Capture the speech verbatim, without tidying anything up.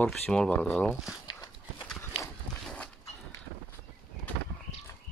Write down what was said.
Корпуси мол, бародаро.